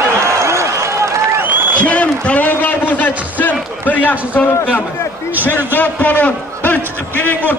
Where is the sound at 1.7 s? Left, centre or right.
Left.